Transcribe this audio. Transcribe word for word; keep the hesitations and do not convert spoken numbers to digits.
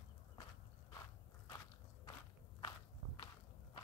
(no speech)